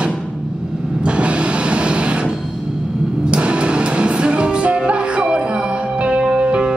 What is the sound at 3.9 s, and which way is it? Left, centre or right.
Music, right.